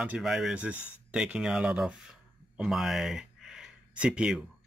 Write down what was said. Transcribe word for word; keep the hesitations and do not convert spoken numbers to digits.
Antivirus is taking a lot of my C P U.